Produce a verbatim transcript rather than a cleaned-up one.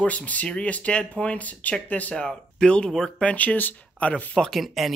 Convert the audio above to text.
For some serious dad points, check this out. Build workbenches out of fucking anything.